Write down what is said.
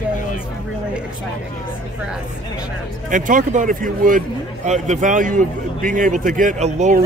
Is really exciting for us, for sure. And talk about, if you would, the value of being able to get a lower